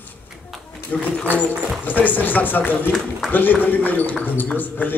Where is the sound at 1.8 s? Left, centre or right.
Left.